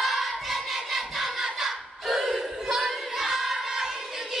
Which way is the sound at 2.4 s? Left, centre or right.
Centre.